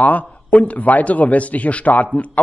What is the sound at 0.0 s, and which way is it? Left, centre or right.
A man's voice, left.